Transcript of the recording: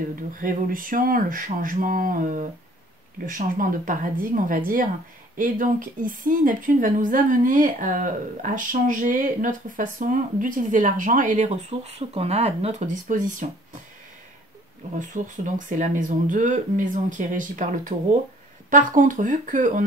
De révolution, le changement de paradigme, on va dire. Et donc ici, Neptune va nous amener à changer notre façon d'utiliser l'argent et les ressources qu'on a à notre disposition. Ressources, donc c'est la maison 2, maison qui est régie par le taureau. Par contre, vu qu'on